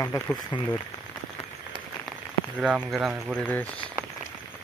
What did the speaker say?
গ্রামটা খুব সুন্দর, গ্রামের পরিবেশ।